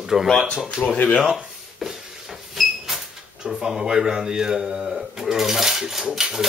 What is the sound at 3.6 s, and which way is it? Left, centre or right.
Speech, centre.